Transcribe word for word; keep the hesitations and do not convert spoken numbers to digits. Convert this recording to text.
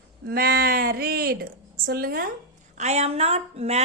Married. சொல்லுங்க. I am not.